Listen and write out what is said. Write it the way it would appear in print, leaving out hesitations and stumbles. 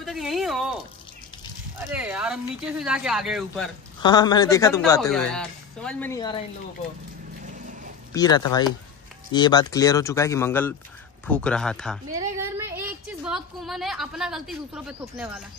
तक यहीं हो? अरे यार हम नीचे से जाके आ गए ऊपर। हाँ मैंने देखा तुमको आते हुए। यार, समझ में नहीं आ रहा इन लोगों को। पी रहा था भाई, ये बात क्लियर हो चुका है कि मंगल फूक रहा था। मेरे घर में एक चीज बहुत कॉमन है, अपना गलती दूसरों पे थोपने वाला।